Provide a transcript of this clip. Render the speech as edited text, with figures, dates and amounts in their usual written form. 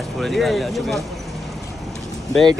थोड़े निकालने आ चुके हैं। बैठ।